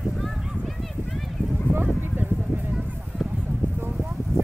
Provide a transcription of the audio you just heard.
Dobro, pitaju za mene, nisam. Dobro.